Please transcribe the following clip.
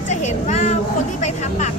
จะเห็นว่าคนที่ไปทำปาก